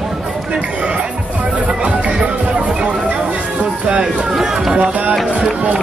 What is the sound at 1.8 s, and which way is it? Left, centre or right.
Music, right.